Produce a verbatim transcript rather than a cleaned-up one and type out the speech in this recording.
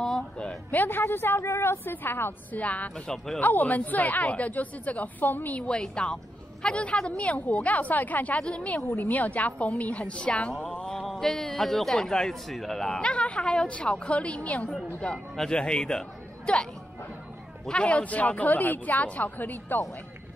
对，没有，它就是要热热吃才好吃啊。那小朋友啊，我们最爱的就是这个蜂蜜味道，它就是它的面糊。我刚才有稍微看一下，它就是面糊里面有加蜂蜜，很香。哦，对对对对，它就是混在一起的啦。那它还有巧克力面糊的，那就是黑的。对，它还有巧克力加巧克力豆，哎。